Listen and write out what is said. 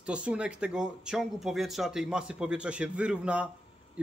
Stosunek tego ciągu powietrza, tej masy powietrza się wyrówna i